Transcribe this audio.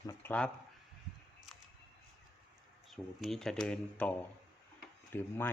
นะครับ สูตรนี้จะเดินต่อ หรือไม่